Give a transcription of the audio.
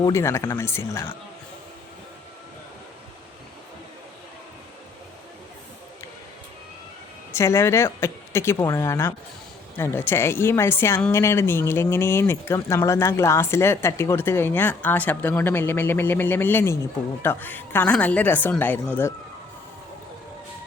ഓടി നടക്കുന്ന മത്സ്യങ്ങളാണ്. ചിലവർ ഒറ്റയ്ക്ക് പോണ കാണാം. കണ്ടോ, ഈ മത്സ്യം അങ്ങനെ അങ്ങോട്ട് നീങ്ങില്ല, ഇങ്ങനെ നിൽക്കും. നമ്മളൊന്ന് ആ ഗ്ലാസ്സിൽ തട്ടി കൊടുത്തു കഴിഞ്ഞാൽ ആ ശബ്ദം കൊണ്ട് മെല്ലെ മെല്ലെ മെല്ലെ മെല്ലെ മെല്ലെ നീങ്ങിപ്പോകും കേട്ടോ. കാണാൻ നല്ല രസമുണ്ടായിരുന്നു അത്.